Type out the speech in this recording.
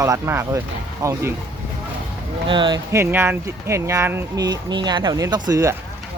รัฐมากเลยเอาจริง เออเห็นงานมีงานแถวนี้ต้องซื้ออ่ะ